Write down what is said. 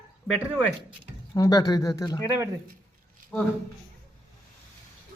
Battery देऊ काय? Battery द्या त्याला. इकडे बॅटरी. बघ.